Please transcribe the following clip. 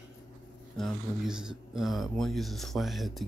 Now I'm going to use this flathead to